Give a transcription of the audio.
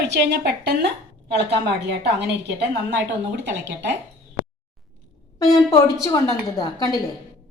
ഒഴിച്ചു കഴിഞ്ഞാൽ പെട്ടെന്ന് ഇളക്കാൻ പാടില്ല കേട്ടോ, അങ്ങനെ ഇരിക്കട്ടെ. നന്നായിട്ട് ഒന്നും കൂടി തിളയ്ക്കട്ടെ. അപ്പം ഞാൻ പൊടിച്ച് കൊണ്ടുവന്നതാ, കണ്ടില്ലേ?